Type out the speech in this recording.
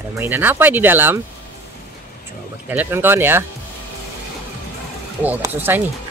Ada mainan apa di dalam? Coba kita lihat kawan-kawan ya. Oh, agak susah ini.